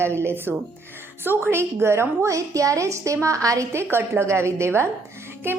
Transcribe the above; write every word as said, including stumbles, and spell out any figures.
લેશું. સુખડી ગરમ હોય ત્યારે જ તેમાં આ રીતે કટ લગાવી દેવા, કેમ.